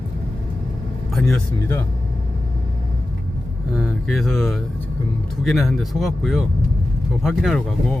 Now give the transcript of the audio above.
아니었습니다. 그래서 지금 두 개나 샀는데 속았고요. 그거 확인하러 가고.